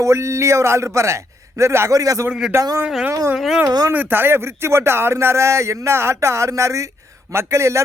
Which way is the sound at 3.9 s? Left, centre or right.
Right.